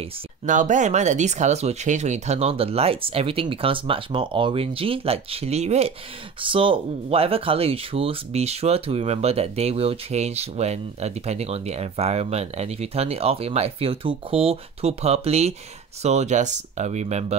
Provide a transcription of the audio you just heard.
Now bear in mind that these colors will change when you turn on the lights. Everything becomes much more orangey, like chili red. So whatever color you choose, be sure to remember that they will change when depending on the environment. And if you turn it off, it might feel too cool, too purpley. So just remember.